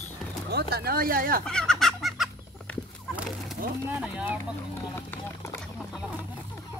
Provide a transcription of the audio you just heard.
Oh, tanaw ya. Oh, na nayabang yung mga laki ha. Mga laki.